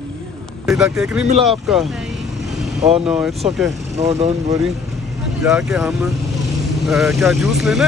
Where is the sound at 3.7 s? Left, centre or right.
Centre.